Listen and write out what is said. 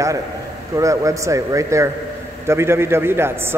Got it. Go to that website right there, www.